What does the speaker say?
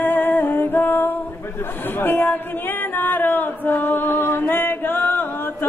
Jak nienarodzonego, to.